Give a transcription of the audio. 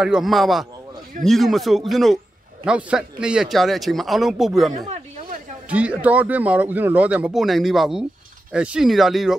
ပြီးတော့မှာပါညီသူမဆိုဦးဇင်းတို့နောက်ဆက်2ရက်ကြာတဲ့အချိန်မှာအားလုံးပို့ပြရမယ်။ဒီအတော်အတွင်းမှာတော့ဦးဇင်းတို့လောဆယ်မပို့နိုင်သေးပါဘူး။အဲရှိနေတာလေးတော့။